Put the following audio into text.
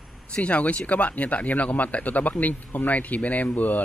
Xin chào quý anh chị các bạn, hiện tại thì em đang có mặt tại Toyota Bắc Ninh. Hôm nay thì bên em vừa